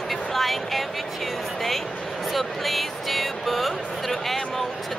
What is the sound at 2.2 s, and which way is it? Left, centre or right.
Music, centre.